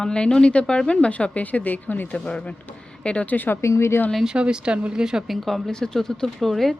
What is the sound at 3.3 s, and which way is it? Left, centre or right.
Speech, left.